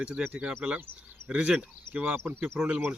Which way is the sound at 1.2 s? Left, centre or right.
Right.